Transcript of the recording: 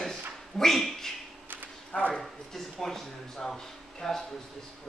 Weak! Harry is disappointed in himself. Casper is disappointed.